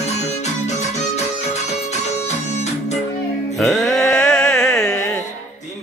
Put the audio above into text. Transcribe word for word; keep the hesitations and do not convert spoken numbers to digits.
ए।